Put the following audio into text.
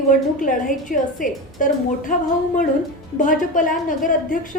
निवडणूक लढायची असेल तर मोठा भाऊ म्हणून भाजपला नगराध्यक्ष.